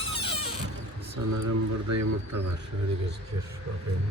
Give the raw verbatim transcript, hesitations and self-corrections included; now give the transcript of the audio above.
Sanırım burada yumurta var. Öyle gözüküyor. Bakayım.